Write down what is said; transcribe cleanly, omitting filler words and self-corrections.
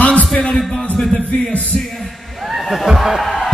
Han spelar i ett band som heter WC.